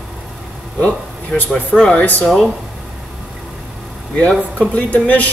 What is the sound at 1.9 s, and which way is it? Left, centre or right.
Speech, left.